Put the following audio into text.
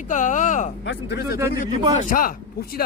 그러니까 말씀드렸어요. 위반. 자, 봅시다.